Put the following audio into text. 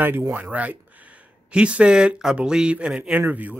91, right? He said, I believe in an interview,